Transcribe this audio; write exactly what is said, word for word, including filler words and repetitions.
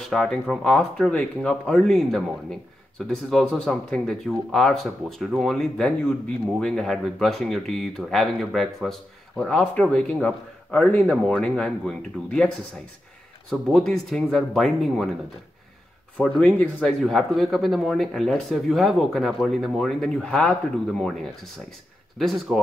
Starting from after waking up early in the morning. So this is also something that you are supposed to do. Only then you would be moving ahead with brushing your teeth or having your breakfast, or after waking up early in the morning, I'm going to do the exercise. So both these things are binding one another. For doing the exercise, you have to wake up in the morning, and let's say if you have woken up early in the morning, then you have to do the morning exercise. So this is called